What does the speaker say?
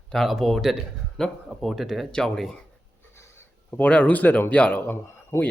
ဒါအပေါ်တက်တယ်နော်အပေါ်တက်တယ်ကြောက်လေးအပေါ်တက် roof slab တော့ပြတော့အမွေ။